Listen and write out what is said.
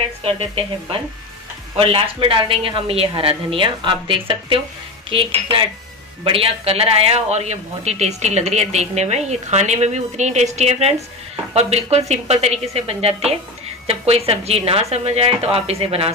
Friends कर देते हैं बंद और लास्ट में डाल देंगे हम ये हरा धनिया। आप देख सकते हो कि कितना बढ़िया कलर आया और ये बहुत ही टेस्टी लग रही है देखने में। ये खाने में भी उतनी ही टेस्टी है फ्रेंड्स और बिल्कुल सिंपल तरीके से बन जाती है। जब कोई सब्जी ना समझ आए तो आप इसे बना।